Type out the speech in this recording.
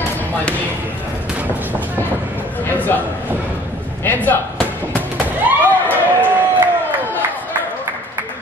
Come on, D. Hands up. Hands up.